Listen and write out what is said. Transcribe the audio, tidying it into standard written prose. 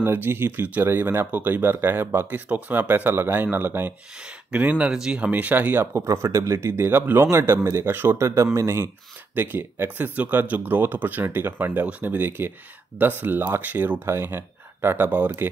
Energy ही future है, ये मैंने आपको कई बार कहा है। बाकी स्टॉक्स में आप पैसा लगाएं ना लगाएं, ग्रीन एनर्जी हमेशा ही आपको प्रॉफिटेबिलिटी देगा, लॉन्गर टर्म में देगा, शॉर्टर टर्म में नहीं। देखिए एक्सिस जो का जो ग्रोथ अपॉर्चुनिटी का फंड है उसने भी देखिए 10 लाख शेयर उठाए हैं टाटा पावर के।